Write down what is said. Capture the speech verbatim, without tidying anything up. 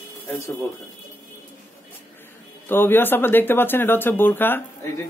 তো ভিউয়ার্স, আপনারা দেখতে পাচ্ছেন এটা হচ্ছে বোরখা।